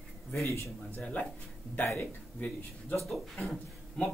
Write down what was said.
Variation भन्छ यसलाई, direct variation. जस्तो म।